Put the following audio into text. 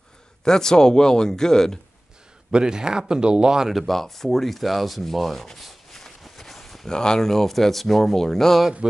That's all well and good, but it happened a lot at about 40,000 miles. Now, I don't know if that's normal or not, but